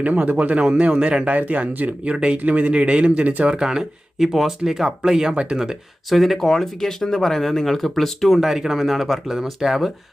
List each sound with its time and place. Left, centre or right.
0.0 s a man's voice: right
2.0 s a man's voice: right
3.6 s speech: centre
6.1 s speech: centre